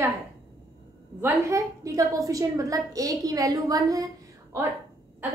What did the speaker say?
है, 1 है डी का कोफिशिएंट, मतलब ए की वैल्यू 1 है। और अगर